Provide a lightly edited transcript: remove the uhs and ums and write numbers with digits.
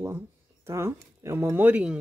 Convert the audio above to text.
Tá? É uma moringa.